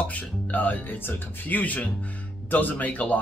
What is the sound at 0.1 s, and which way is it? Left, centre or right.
Speech, left.